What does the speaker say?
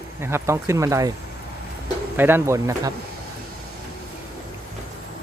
นะครับ ต้องขึ้นบันได ไปด้านบนนะครับ